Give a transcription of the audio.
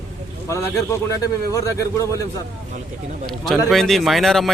వాళ్ళ దగ్గర పోకుండా అంటే మేము ఎవరి దగ్గర కూడా పోలేం సార్. చనిపోయింది మైనర్ అమ్మాయి.